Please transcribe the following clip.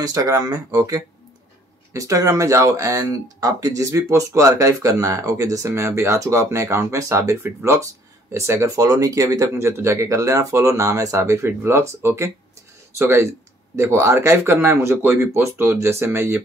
Instagram में। Okay, Instagram में जाओ एंड आपके जिस भी पोस्ट को आर्काइव करना है। ओके, जैसे मैं अभी आ चुका अपने अकाउंट में साबिर फिट व्लॉग्स। वैसे अगर फॉलो नहीं किया अभी तक मुझे तो जाके कर लेना फॉलो, नाम है Sabir fit vlogs. Okay, so guys देखो, आर्काइव करना है मुझे कोई भी पोस्ट, तो जैसे मैं ये